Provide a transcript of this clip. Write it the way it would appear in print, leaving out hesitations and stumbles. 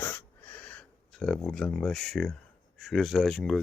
Tabi buradan başlıyor. Şurası ağacın.